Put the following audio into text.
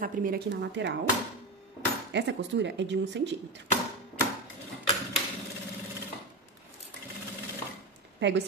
Primeiro aqui na lateral. Essa costura é de 1 centímetro. Pego esse